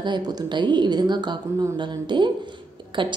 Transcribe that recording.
అయిపోతుంటాయి. ఈ విధంగా కాకుండా ఉండాలంటే కట్